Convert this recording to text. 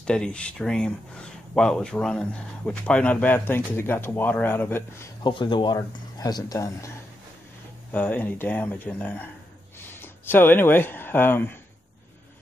Steady stream while it was running, which is probably not a bad thing because it got the water out of it. Hopefully the water hasn't done any damage in there. So anyway,